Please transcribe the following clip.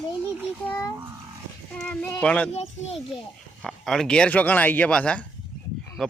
લઈ લીધી છે. અમે આવીએ છીએ ઘેર. અને ઘેર ચોકણ આવી ગયા પાછા?